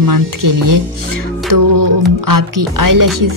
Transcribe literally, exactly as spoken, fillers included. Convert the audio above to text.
Month के लिए, तो आपकी आई लैशेज़।